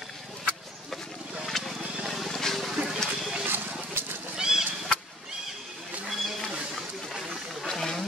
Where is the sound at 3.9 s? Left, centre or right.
Right.